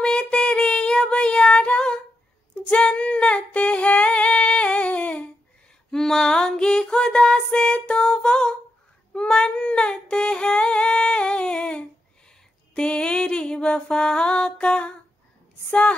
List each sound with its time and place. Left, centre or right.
0.0 s child singing: centre
2.5 s female singing: centre
5.9 s music: centre
9.1 s singing: centre
12.7 s music: centre